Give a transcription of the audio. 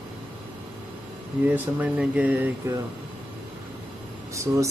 ये समझ लें कि एक 100।